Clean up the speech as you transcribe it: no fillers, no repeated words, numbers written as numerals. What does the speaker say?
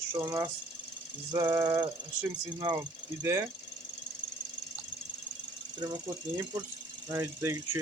Що у нас за шим сигнал піде. Прямокутний імпульс, навіть даючи.